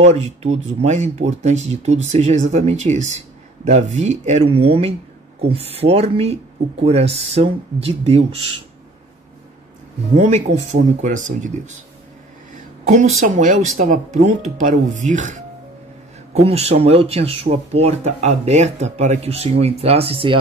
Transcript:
De todos, o mais importante de todos, seja exatamente esse. Davi era um homem conforme o coração de Deus. Um homem conforme o coração de Deus. Como Samuel estava pronto para ouvir, como Samuel tinha sua porta aberta para que o Senhor entrasse.